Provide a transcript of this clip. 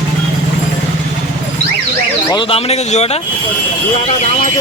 কত দাম রেখেছো জোড়াটা?